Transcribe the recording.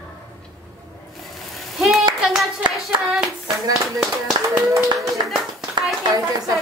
Hey, congratulations. Congratulations. 5K.